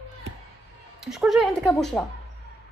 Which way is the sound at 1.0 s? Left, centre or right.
Centre.